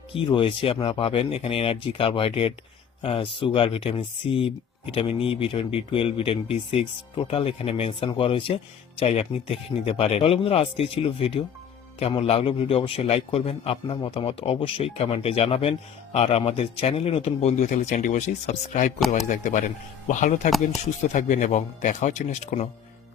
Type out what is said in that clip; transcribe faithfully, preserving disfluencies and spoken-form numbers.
কি রয়েছে আপনারা পাবেন। এখানে energy, carbohydrate, sugar, vitamin C, vitamin E, vitamin B twelve, vitamin B six total এখানে মেনশন করা রয়েছে, চাইলে আপনি দেখে নিতে পারেন। তাহলে বন্ধুরা, আজকে ছিল ভিডিও। কেমন লাগলো ভিডিও অবশ্যই লাইক করবেন, আপনার মতামত অবশ্যই কমেন্টে জানাবেন। আর আমাদের চ্যানেলে নতুন বন্ধু হয়ে থাকলে চ্যানেলটি অবশ্যই সাবস্ক্রাইব করে পাশে থাকতে পারেন। ভালো থাকবেন, সুস্থ থাকবেন এবং দেখা হচ্ছে নেক্সট কোনো।